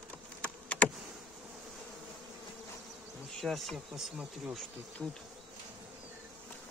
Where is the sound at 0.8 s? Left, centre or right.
Centre.